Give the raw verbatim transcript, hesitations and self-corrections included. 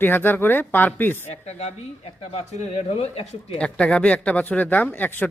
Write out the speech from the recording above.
হাজার করে per piece. একটা গাবি একটা বাছুরের রেট হলো একষট্টি। একটা গাভি একটা বাছুরের দাম একশো।